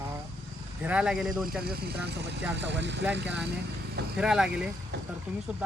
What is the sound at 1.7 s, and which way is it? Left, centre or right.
Speech, right.